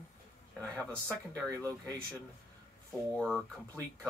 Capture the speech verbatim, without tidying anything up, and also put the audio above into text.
And I have a secondary location for complete coverage.